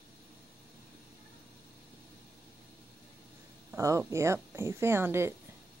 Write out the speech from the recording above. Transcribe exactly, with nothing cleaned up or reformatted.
Oh, yep, he found it.